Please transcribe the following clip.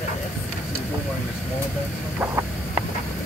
This. See the one in the small box.